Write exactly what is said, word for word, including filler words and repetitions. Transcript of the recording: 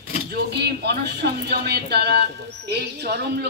যোগী মনঃসংযমের দ্বারা এই চরম।